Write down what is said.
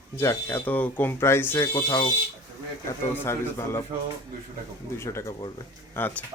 যাক, এত কম প্রাইসে কোথাও এত সার্ভিস ভালো। 200 টাকা। 200 টাকা পড়বে। আচ্ছা।